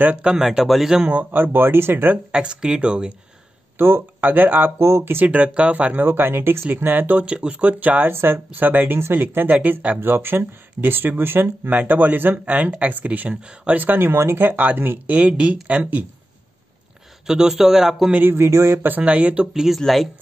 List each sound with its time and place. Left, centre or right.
0.0 s speech: centre
1.1 s speech: right
2.3 s speech: centre
3.7 s speech: right
4.7 s speech: right
5.2 s speech: centre
17.3 s speech: centre
18.1 s speech: right
18.9 s speech: right
19.4 s speech: centre